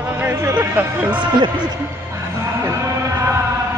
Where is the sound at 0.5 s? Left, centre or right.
Right.